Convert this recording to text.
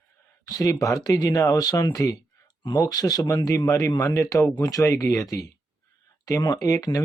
શ્રી ભારતીજીના અવસાનથી મોક્ષ સંબંધી મારી માન્યતાઓ ગૂંચવાઈ ગઈ હતી. તેમાં એક નવી